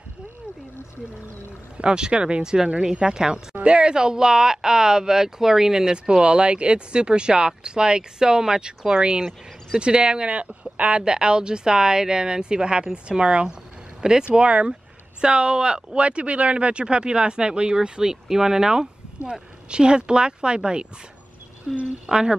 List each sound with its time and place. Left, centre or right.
1.8 s speech: right
2.4 s speech: right
6.2 s speech: right
14.4 s speech: right
14.7 s speech: right
18.3 s speech: centre
21.7 s speech: centre